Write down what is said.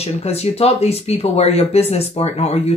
Because you thought these people were your business partner, or you